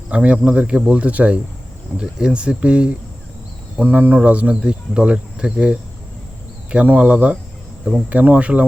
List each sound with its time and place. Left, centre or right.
0.1 s speech: right